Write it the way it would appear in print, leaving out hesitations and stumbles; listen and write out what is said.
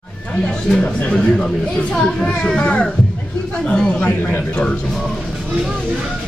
Yeah, but you, I mean, if you were so young, Oh, right. Didn't have scars them up.